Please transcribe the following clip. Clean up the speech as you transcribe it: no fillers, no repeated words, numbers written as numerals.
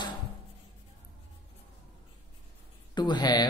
to have.